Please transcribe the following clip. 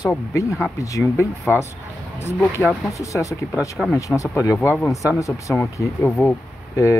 Só bem rapidinho, bem fácil, desbloqueado com sucesso aqui praticamente nosso aparelho. Eu vou avançar nessa opção aqui, eu vou